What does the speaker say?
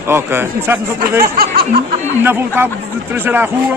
Ok. E começarmos outra vez na vontade de trazer à rua.